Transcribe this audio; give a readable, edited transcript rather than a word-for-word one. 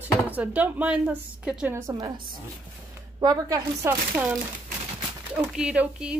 So don't mind this kitchen is a mess. Robert got himself some Doki Doki.